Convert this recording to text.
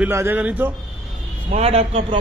Bill आ जाएगा, नहीं तो स्मार्ट आपका।